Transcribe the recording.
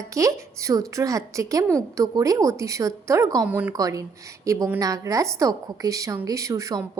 শত্রুর হাত থেকে মুক্ত করে অতি সত্বর গমন করেন এবং নাগরাজ তক্ষকের সঙ্গে সুসম্পর্ক।